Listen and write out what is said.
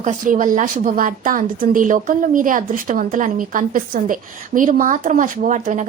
ఒక స్త్రీ వల్ల శుభవార్త అందుతుంది. లోకంలో మీరే అదృష్టవంతులు అని మీకు అనిపిస్తుంది. మీరు మాత్రం ఆ శుభవార్త వినగానే.